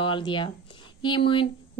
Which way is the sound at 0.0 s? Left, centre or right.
Centre.